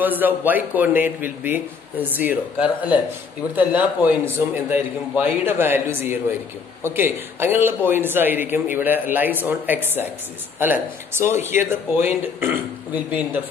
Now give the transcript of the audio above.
The y coordinate will be zero. കാരണം അല്ലെ, ഇവിടുത്തെ എല്ലാ പോയിന്റ്സും എന്തായിരിക്കും? വൈയുടെ വാല്യൂ സീറോ ആയിരിക്കും. ഓക്കെ, അങ്ങനെയുള്ള പോയിന്റ്സ് ആയിരിക്കും ഇവിടെ lies on X axis, അല്ലെ? So here the point will be in the